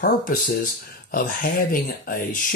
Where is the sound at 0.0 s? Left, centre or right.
Left.